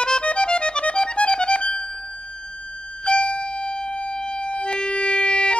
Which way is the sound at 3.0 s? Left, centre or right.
Left.